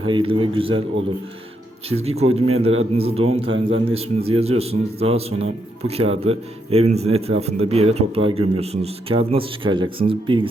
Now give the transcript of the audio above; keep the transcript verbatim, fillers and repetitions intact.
Hayırlı ve güzel olur. Çizgi koyduğum yerlere adınızı, doğum tarihinizi, anne isminizi yazıyorsunuz. Daha sonra bu kağıdı evinizin etrafında bir yere toprağa gömüyorsunuz. Kağıdı nasıl çıkaracaksınız? Bilgisayar